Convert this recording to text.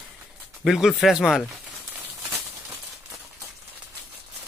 बिल्कुल फ्रेश माल।